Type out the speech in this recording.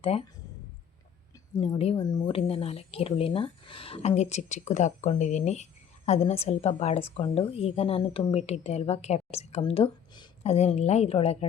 ನೋಡಿ, ಒಂದು 3ರಿಂದ 4 ಈರುಳ್ಳಿನ ಹಂಗೆ ಚಿಕ್ಕ ಚಿಕ್ಕದು ಹಾಕ್ಕೊಂಡಿದ್ದೀನಿ. ಅದನ್ನು ಸ್ವಲ್ಪ ಬಾಡಿಸ್ಕೊಂಡು ಈಗ ನಾನು ತುಂಬಿಟ್ಟಿದ್ದೆ ಅಲ್ವಾ ಕ್ಯಾಪ್ಸಿಕಮ್ದು, ಅದನ್ನೆಲ್ಲ ಇದರೊಳಗಡೆ.